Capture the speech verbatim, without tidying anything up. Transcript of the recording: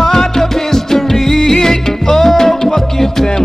Part of history. Oh, forgive them.